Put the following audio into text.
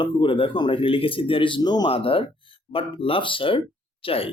লক্ষ্য করে দেখো, আমরা এখানে লিখেছি, "There is no mother but loves her child."